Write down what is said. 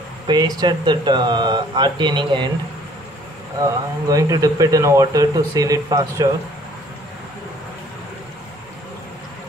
Paste at that RTning end. I'm going to dip it in water to seal it faster.